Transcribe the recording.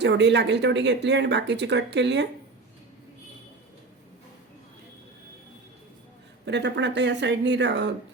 जेवढी लागेल तेवढी घेतली आणि बाकीची कट केली आहे. परत आपण आता या साईडनी.